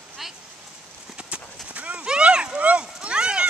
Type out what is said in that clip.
Move, move, move.